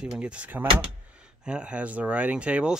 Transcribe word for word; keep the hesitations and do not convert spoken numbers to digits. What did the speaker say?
See if we can get this to come out. Yeah, it has the writing table.